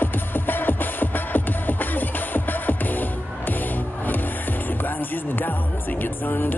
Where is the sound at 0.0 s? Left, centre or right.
Left.